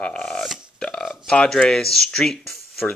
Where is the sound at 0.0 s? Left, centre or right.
Centre.